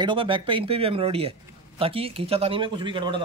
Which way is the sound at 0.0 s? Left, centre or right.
Centre.